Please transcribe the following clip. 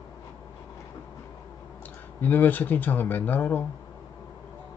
이놈의 채팅창은 맨날 얼어.